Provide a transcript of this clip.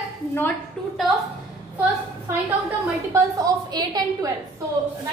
Not too tough. First, find out the multiples of 8 and 12. So